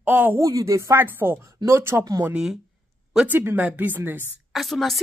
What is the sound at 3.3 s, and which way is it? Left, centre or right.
Speech, right.